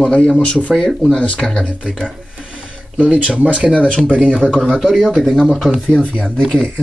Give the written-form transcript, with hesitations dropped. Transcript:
Podríamos sufrir una descarga eléctrica. Lo dicho, más que nada es un pequeño recordatorio que tengamos conciencia de que